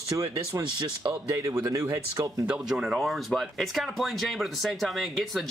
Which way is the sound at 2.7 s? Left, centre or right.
Centre.